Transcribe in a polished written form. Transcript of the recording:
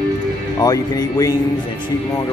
All you can eat wings and cheap margaritas.